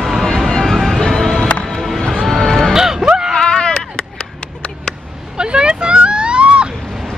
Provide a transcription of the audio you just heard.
완성했어요!